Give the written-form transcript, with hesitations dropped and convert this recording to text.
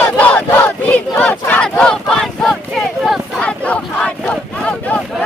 2 2 3 2 4 2 5 2 6 2 7 2 8 2 9 2।